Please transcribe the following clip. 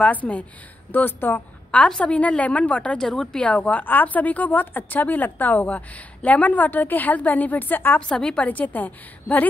में। दोस्तों, आप सभी ने लेमन वाटर जरूर पिया होगा, आप सभी को बहुत अच्छा भी लगता होगा। लेमन वाटर के हेल्थ बेनिफिट से आप सभी परिचित हैं। भरी।